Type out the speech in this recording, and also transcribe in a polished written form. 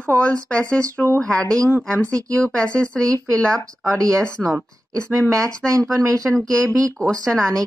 False, passage 2 heading, MCQ, passage 3 fill ups और yes no. इसमें match the information के भी क्वेश्चन आने।